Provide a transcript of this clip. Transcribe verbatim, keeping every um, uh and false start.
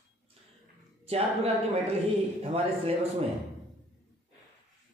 चार प्रकार के मेटल ही हमारे सिलेबस में हैं।